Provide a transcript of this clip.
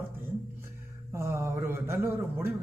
பார்த்தேன். ஒரு நல்ல ஒரு முடிவு.